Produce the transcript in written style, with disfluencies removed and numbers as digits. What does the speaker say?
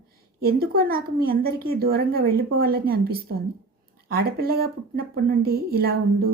ఎందుకో నాకు మీ అందరికీ దూరంగా వెళ్ళిపోవాలని అనిపిస్తోంది. ఆడపిల్లగా పుట్టినప్పటి నుండి ఇలా ఉండు.